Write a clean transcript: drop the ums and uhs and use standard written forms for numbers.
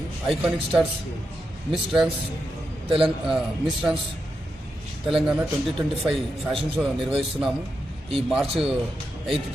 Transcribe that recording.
Iconic Stars Miss Trans Telangana 2025 fashion show నిర్వహిస్తున్నాము. ఈ March 8th.